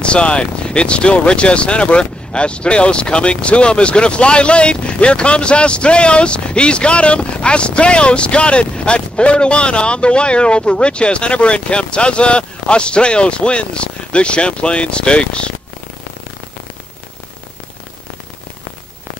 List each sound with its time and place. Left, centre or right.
0.0 s speech: left